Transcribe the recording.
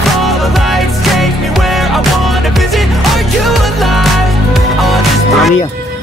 Follow lights, take me where I wanna visit. Are you alive? Or just Mamma mia.